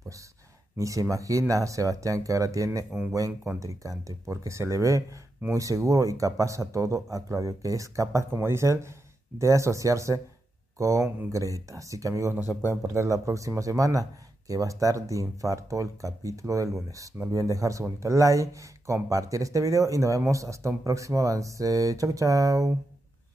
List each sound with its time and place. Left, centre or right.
0.7 s speech: right